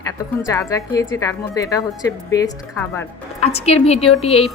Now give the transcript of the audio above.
এতক্ষণ যা যা খেয়েছি তার মধ্যে এটা হচ্ছে বেস্ট খাবার। আজকের ভিডিওটি এই।